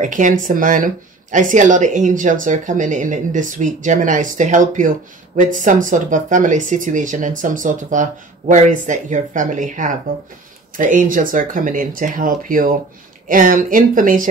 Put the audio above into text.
A Cancer man. I see a lot of angels are coming in this week, Geminis, to help you with some sort of a family situation and some sort of a worries that your family have. The angels are coming in to help you. Information.